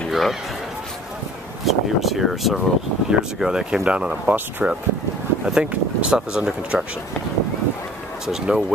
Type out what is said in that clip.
Europe. So he was here several years ago. They came down on a bus trip. I think stuff is under construction. It says no.